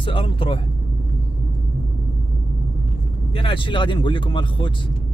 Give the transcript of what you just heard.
سؤال مطروح. يعني هادشي اللي غادي نقول لكم الخوت.